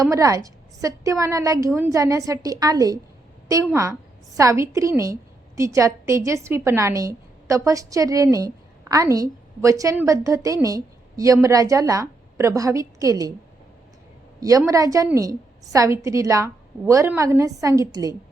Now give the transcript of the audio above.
यमराज सत्यवानाला घेऊन जाण्यासाठी आले तेव्हा सावित्रीने तिच्या तेजस्वीपणाने, तपश्चर्येने आणि वचनबद्धतेने यमराजाला प्रभावित केले. यमराजांनी सावित्रीला वर मागण्यास सांगितले.